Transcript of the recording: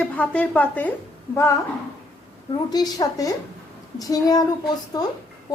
ভাতের পাতে বা রুটির সাথে ঝিঙে আলু পোস্ত।